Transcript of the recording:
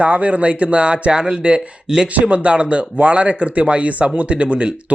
ചാവേർ നയിക്കുന്ന ആ ചാനലിന്റെ ലക്ഷ്യമെന്താണെന്ന് വളരെ കൃത്യമായി ഈ സമൂഹത്തിന്റെ മുന്നിൽ.